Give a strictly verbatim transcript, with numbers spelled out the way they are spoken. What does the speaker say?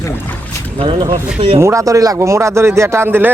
মুড়া দড়ি লাগবো, মুড়া দড়ি দিয়ে টান দিলে।